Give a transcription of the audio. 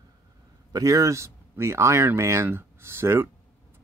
But here's the Iron Man suit.